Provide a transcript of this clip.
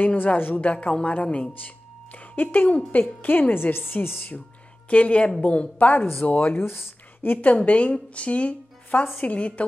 Nos ajuda a acalmar a mente. E tem um pequeno exercício que ele é bom para os olhos e também te facilita.